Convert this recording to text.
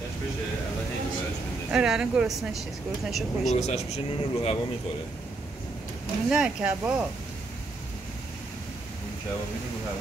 بشه الان هی براش بندازیم. آره، الان گرسنش نیست، گرسنش خوش. گرسنش بشه نون رو هوا می‌خوره. نه، کباب. نون کبابی رو هوا.